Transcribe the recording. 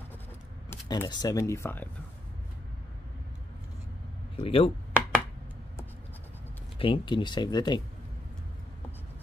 And a 75. Here we go. Pink, can you save the day?